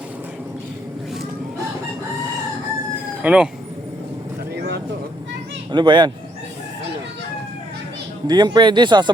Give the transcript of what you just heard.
Ano? Sariwa to, oh. Ano ba yan? Ano? Hindi yan pwede, sasab.